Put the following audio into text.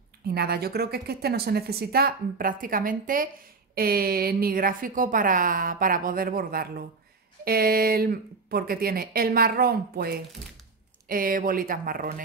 Y nada, yo creo que es que este no se necesita prácticamente ni gráfico para poder bordarlo. Porque tiene el marrón, pues bolitas marrones.